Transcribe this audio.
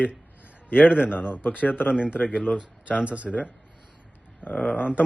ಹೇಳ್ದೆ ನಾನು, ಪಕ್ಷೇತರ ನಿಂತರೆ ಗೆಲ್ಲೋ ಚಾನ್ಸಸ್ ಇದೆ ಅಂತ.